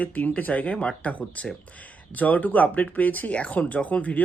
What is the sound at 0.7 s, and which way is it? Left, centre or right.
Speech, centre.